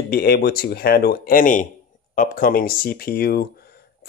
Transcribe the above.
Be able to handle any upcoming CPU.